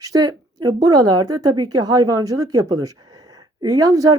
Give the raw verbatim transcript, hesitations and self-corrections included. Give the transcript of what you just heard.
İşte buralarda tabii ki hayvancılık yapılır. Yalnız.